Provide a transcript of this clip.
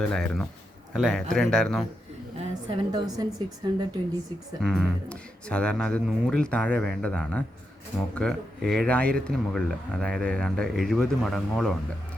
കൂടുതലായിരുന്നു അല്ലേ? എത്രയുണ്ടായിരുന്നു? 7626. സാധാരണ അത് 100-ൽ താഴെ വേണ്ടതാണ്. മോക്ക് 7000-ന് മുകളിൽ, അതായത് ഏതാണ്ട് 70 മടങ്ങോളം ഉണ്ട്.